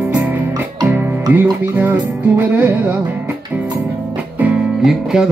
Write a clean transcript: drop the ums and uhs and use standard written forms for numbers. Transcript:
Iluminan tu vereda y en cada